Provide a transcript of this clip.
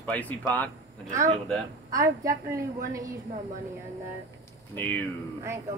Spicy pot and just deal with that. I definitely want to use my money on that. No. I ain't gonna.